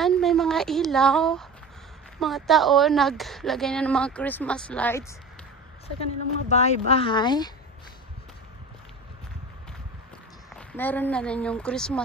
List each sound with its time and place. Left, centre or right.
0.0 s a woman's voice: centre
6.5 s speech: left
10.5 s a woman's voice: centre